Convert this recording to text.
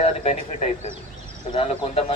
అది బెనిఫిట్ అవుతుంది. సో దానిలో కొంతమంది.